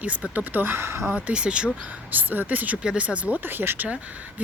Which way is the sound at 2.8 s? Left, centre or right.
Right.